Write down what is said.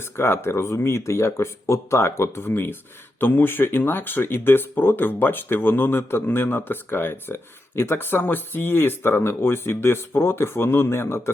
Натискати, розумієте, якось отак от вниз. Тому що інакше іде спротив, бачите, воно не натискається. І так само з цієї сторони, ось іде спротив, воно не натискається.